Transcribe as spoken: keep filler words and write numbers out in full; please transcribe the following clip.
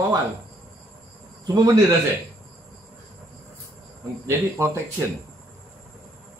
Awal. Semua benda dah set. Jadi protection.